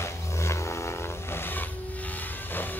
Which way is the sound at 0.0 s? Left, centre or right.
Left.